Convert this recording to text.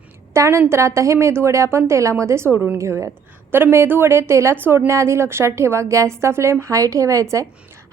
त्यानंतर आता हे मेदूवडे आपण तेलामध्ये सोडून घेऊयात. तर मेदूवडे तेलात सोडण्याआधी लक्षात ठेवा, गॅसचा फ्लेम हाय ठेवायचा आहे.